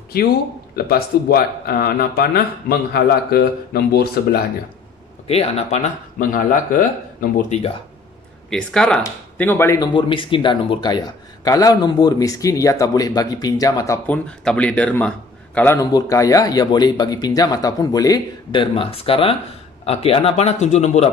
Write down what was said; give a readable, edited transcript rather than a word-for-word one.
Q, lepas tu buat anak panah menghala ke nombor sebelahnya. Okey, anak panah menghala ke nombor 3. Okey, sekarang tengok balik nombor miskin dan nombor kaya. Kalau nombor miskin, ia tak boleh bagi pinjam ataupun tak boleh derma. Kalau nombor kaya, ia boleh bagi pinjam ataupun boleh derma. Sekarang, okey, anak panah tunjuk nombor apa?